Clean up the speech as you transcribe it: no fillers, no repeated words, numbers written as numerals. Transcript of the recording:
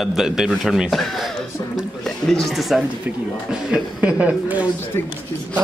They'd return me. They just decided to pick you up. Yeah, we'll just take this kid.